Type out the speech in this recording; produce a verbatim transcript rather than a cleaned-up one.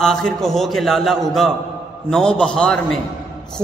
आखिर को हो के लाला उगा नौ बहार में।